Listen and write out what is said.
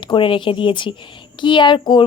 করে রেখে দিয়েছি। কি আর করব।